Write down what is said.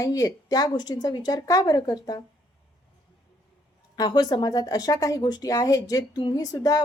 आहेत त्या गोष्टींचा विचार का बरं करता? अहो, समाजात अशा काही गोष्टी आहेत जे तुम्ही सुद्धा.